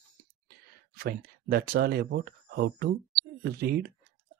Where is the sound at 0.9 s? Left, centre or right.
Right.